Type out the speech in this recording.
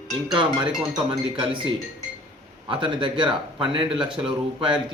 ఇంకా మరికొంతమంది కలిసి అతని దగ్గర 12 లక్షల రూపాయలు.